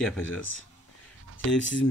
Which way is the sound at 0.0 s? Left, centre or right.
Centre.